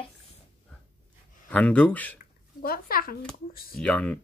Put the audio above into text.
Hangoose? What's a hangoose?